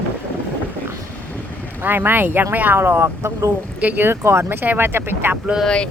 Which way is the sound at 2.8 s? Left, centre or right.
Right.